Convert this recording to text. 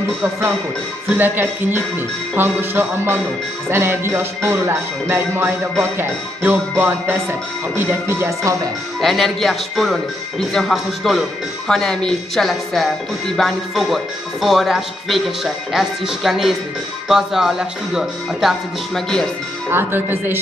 Mondjuk a frankot, füleket kinyitni, hangosra a magnót, az energia spóroláson megy majd a vaker, jobban teszed, ha ide figyelsz, haver. Energiát spórolni bizony hasznos dolog, ha nem így cselekszel, tuti bánni fogod. A források végesek, ezt is kell nézni, pazarlás tudod, a tárcád is megérzi. Átöltözés.